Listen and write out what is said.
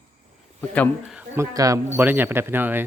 มันก็บ่ได้ใหญ่ปานใดพี่น้องเอ้ย